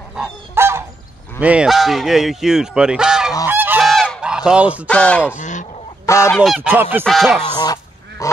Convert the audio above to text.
Man, Steve, yeah, you're huge, buddy. Tallest of talls. Pablo's the toughest of toughs.